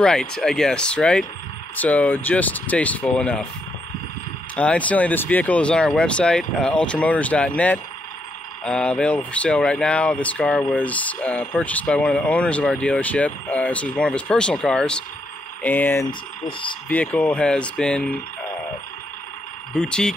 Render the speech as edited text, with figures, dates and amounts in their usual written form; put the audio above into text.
Right, I guess, right? So just tasteful enough. Incidentally, this vehicle is on our website, ultramotors.net, available for sale right now. This car was purchased by one of the owners of our dealership. This was one of his personal cars, and this vehicle has been boutique